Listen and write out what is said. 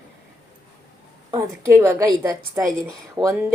ಅದಕ್ಕೆ ಇವಾಗ ಇದು ಹಚ್ತಾ ಇದ್ದೀನಿ ಒಂದೇ.